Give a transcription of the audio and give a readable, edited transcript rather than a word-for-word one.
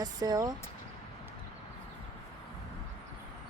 했어요.